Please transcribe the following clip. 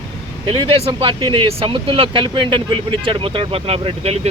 తెలుగుదేశం పార్టీని సముద్రంలో కలిపేయండి అని పిలుపునిచ్చాడు ముద్రగడ పద్మనాభరెడ్డి. తెలుగుదేశం.